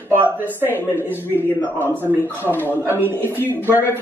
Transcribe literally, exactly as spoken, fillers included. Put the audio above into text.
But the statement is really in the arms. I mean, come on. I mean, if you, wherever